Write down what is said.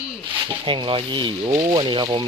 พริกแห้ง 120 โอ้ อันนี้ครับผม